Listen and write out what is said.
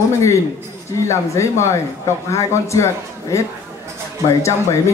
40.000 chi làm giấy mời cộng hai con chuyện hết 770.